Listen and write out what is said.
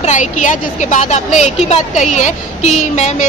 Try किया, जिसके बाद आपने एक ही बात कही है कि मैं।